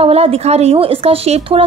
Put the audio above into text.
वाला दिखा रही हूँ, इसका शेप थोड़ा